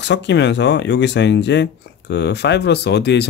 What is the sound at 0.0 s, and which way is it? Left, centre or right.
Speech, left.